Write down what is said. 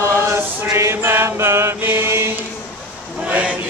Remember me when